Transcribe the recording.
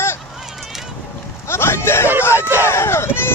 Right there, right there!